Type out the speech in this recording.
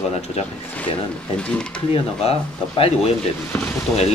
거나 조작했을 때는 엔진 클리너가 더 빨리 오염됩니다. 보통.